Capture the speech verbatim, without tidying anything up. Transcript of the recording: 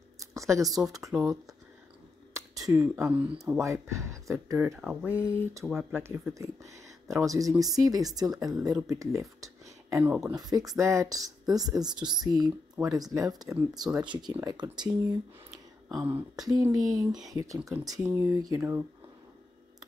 It's like a soft cloth to um wipe the dirt away, to wipe like everything that I was using. You see there's still a little bit left, and we're gonna fix that. This is to see what is left, and so that you can like continue um cleaning, you can continue, you know,